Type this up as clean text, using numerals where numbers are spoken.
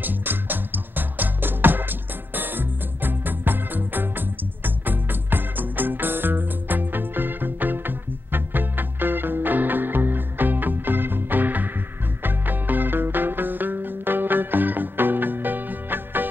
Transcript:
(no speech)